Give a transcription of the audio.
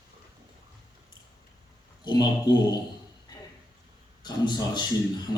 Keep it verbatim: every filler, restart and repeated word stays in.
고맙고 감사하신 하나님.